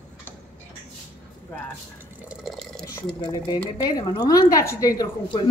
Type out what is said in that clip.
Guarda, asciugale bene bene, ma non andarci dentro con quel.